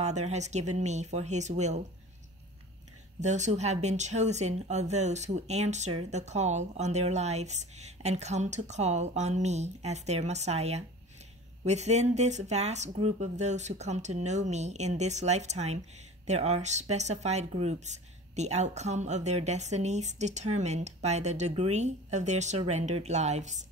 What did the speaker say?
Father has given me for His will. Those who have been chosen are those who answer the call on their lives and come to call on me as their Messiah. Within this vast group of those who come to know me in this lifetime, there are specified groups, the outcome of their destinies determined by the degree of their surrendered lives.